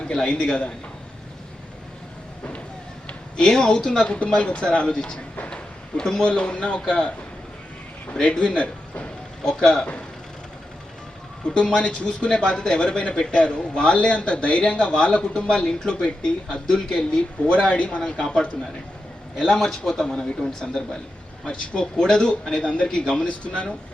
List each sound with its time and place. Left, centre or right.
0.0 s speech: left
3.3 s speech: centre
6.2 s speech: left
8.1 s speech: left
9.4 s speech: centre
11.5 s speech: left
19.4 s speech: centre; by 23.7 s left